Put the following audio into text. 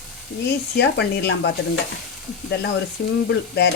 ஈஸியாக பண்ணிடலாம் பார்த்துடுங்க. இதெல்லாம் ஒரு சிம்பிள் வேலை.